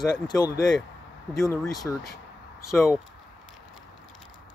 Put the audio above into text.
That until today, doing the research. So.